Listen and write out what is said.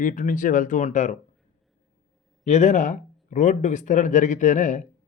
వీటి నుంచే వెళ్తూ ఉంటారు. ఏదైనా రోడ్డు విస్తరణ జరిగితేనే.